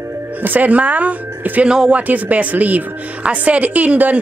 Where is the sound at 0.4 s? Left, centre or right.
Right.